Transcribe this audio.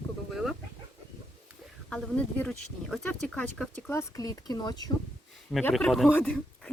Ловила. Але вони дві ручні. Оця втікачка втекла з клітки ночі. Ми Я приходимо. приходив.